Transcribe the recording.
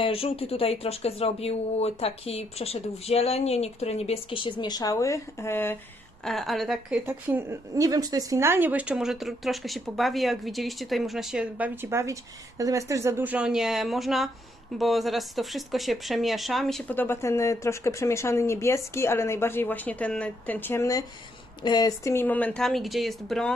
Żółty tutaj troszkę zrobił taki, przeszedł w zieleń, niektóre niebieskie się zmieszały, ale tak nie wiem, czy to jest finalnie, bo jeszcze może troszkę się pobawię. Jak widzieliście, tutaj można się bawić i bawić, natomiast też za dużo nie można, bo zaraz to wszystko się przemiesza. Mi się podoba ten troszkę przemieszany niebieski, ale najbardziej właśnie ten ciemny, z tymi momentami, gdzie jest brąz.